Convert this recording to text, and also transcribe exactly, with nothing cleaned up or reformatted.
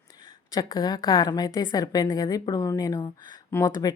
చక్కగా కారం అయితే సరిపోయింది కదా. ఇప్పుడు నేను మూత పెట్టి.